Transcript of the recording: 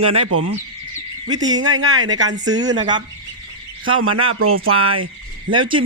เงินให้ผม วิธีง่ายๆในการซื้อนะครับ เข้ามาหน้าโปรไฟล์แล้วจิ้ม